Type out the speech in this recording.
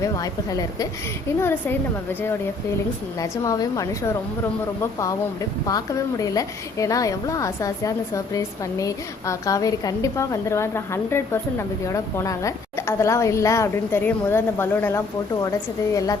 வாய்ப்புகள் இருக்குது. இன்னொரு சைடு நம்ம விஜயோடைய ஃபீலிங்ஸ் நிஜமாவே மனுஷன் ரொம்ப ரொம்ப ரொம்ப பாவம், அப்படியே பார்க்கவே முடியல. ஏன்னா எவ்வளோ ஆசை ஆசையாக அந்த சர்ப்ரைஸ் பண்ணி காவேரி கண்டிப்பாக வந்துடுவான்ற 100% நம்பிக்கையோடு போனாங்க. அதெல்லாம் இல்லை அப்படின்னு தெரியும் போது அந்த பலூனெல்லாம் போட்டு உடச்சது எல்லா.